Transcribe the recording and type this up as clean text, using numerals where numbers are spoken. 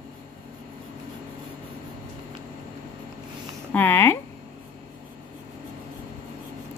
And.